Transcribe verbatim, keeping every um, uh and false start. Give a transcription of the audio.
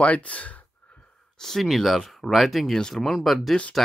Quite similar writing instrument, but this time.